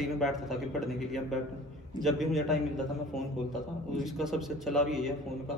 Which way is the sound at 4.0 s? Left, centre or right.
Centre.